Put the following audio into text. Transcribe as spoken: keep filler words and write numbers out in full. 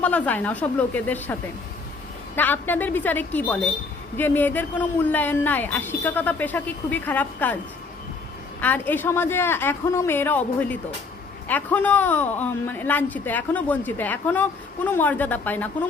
বলা যায় না সব লোকেদের সাথে। তা আপনাদের বিচারে কি বলে যে মেয়েদের কোনো মূল্যায়ন নাই, আর শিক্ষকতা পেশা কি খুবই খারাপ কাজ? আর এই সমাজে এখনও মেয়েরা অবহেলিত, এখনও মানে লাঞ্ছিত, এখনও বঞ্চিত, এখনও কোনো মর্যাদা পায় না, কোনো।